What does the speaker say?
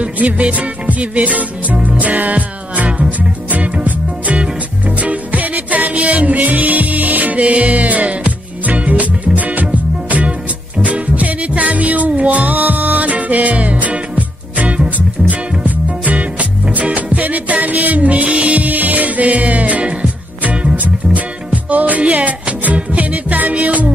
Give it, give it now. Anytime you need it. Anytime you want it. Anytime you need it. Oh yeah. Anytime you